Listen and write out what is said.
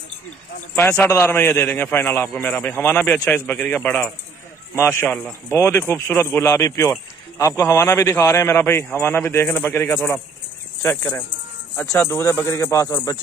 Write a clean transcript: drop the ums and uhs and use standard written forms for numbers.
65,000 में ये दे देंगे फाइनल आपको मेरा भाई। हवाना भी अच्छा है इस बकरी का, बड़ा माशाअल्लाह, बहुत ही खूबसूरत गुलाबी प्योर। आपको हवाना भी दिखा रहे हैं मेरा भाई, हवाना भी देख लें बकरी का, थोड़ा चेक करें। अच्छा दूध है बकरी के पास और बच्चे।